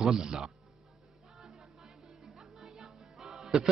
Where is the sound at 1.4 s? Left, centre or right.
Centre.